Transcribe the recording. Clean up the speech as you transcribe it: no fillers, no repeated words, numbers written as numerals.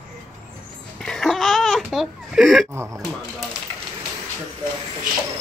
Come on, dog.